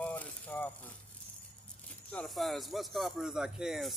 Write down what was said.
All this copper. Try to find as much copper as I can.